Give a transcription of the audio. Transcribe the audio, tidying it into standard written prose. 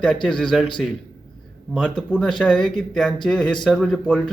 त्याचे रिझल्ट्स येईल. महत्त्वपूर्ण असं आहे की त्यांचे हे सर्व जे.